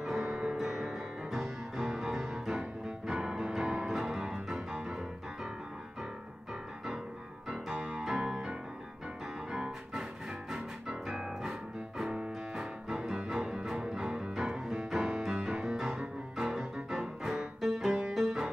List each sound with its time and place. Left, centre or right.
0.2 s music: centre
3.9 s piano: centre
7.7 s music: centre
11.1 s music: centre